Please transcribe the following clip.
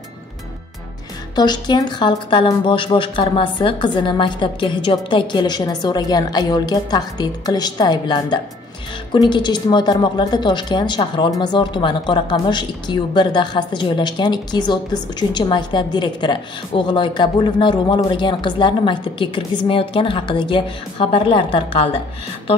Toshkent xalq ta'limi bosh boshqarmasi qizini maktabga hijobda kelishini so'ragan ayolga tahdid qilishda ayblandi. Kuni kecha ijtimoiy tarmoqlarda Toshkent shahri Olmazor tumani Qoraqamish 201 dahasida joylashgan 233-maktab direktori O'g'iloy Kabulovna ro'mol o'ragan qizlarni maktabga kirgizmayotgani haqidagi xabarlar tarqaldi.